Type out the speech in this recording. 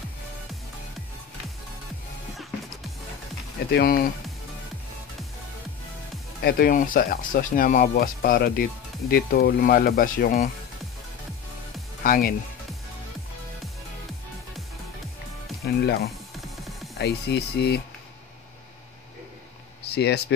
Ito yung sa exhaust niya mga boss, para dito lumalabas yung hangin. Yan lang. ICC CSP.